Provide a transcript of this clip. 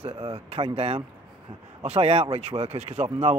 That came down. I say outreach workers because I've no